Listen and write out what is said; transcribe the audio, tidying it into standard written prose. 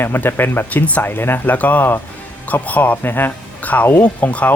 มันจะเป็นแบบชิ้นใสเลยนะ แล้วก็ขอบๆเนี่ยฮะเขาของเขา